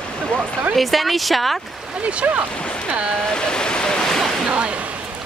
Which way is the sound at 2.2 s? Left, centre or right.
Right.